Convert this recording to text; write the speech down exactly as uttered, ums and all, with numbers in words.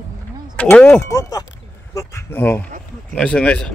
오! 넣었다. 넣었다. 어, nice, nice.